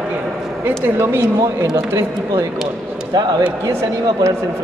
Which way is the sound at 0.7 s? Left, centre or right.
Right.